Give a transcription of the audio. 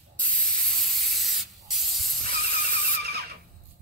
(no speech)